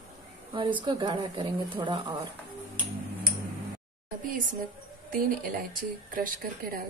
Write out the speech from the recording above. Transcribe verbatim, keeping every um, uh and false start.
और इसको गाढ़ा करेंगे थोड़ा और। अभी इसमें तीन इलायची क्रश करके डाल।